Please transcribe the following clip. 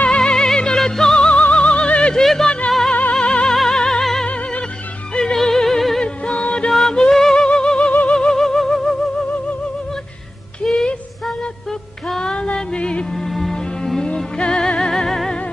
Le temps du bonheur, le temps d'amour qui seul peut calmer mon cœur.